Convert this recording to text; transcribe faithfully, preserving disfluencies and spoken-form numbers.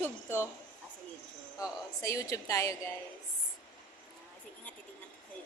YouTube to. Ah, sa YouTube. Oo, sa YouTube tayo, guys. Ah, sige nga, titignan ko sa.